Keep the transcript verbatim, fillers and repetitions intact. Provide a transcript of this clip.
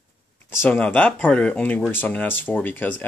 So now that part of it only works on an S four because